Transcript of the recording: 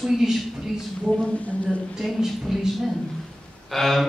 Swedish policewoman and the Danish policeman?